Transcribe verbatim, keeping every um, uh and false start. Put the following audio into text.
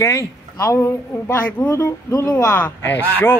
Quem? O, o barrigudo do Luar. É show.